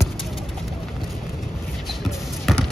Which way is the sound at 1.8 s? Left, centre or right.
Centre.